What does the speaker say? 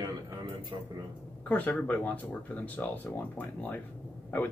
An entrepreneur? Of course, everybody wants to work for themselves at one point in life. I would.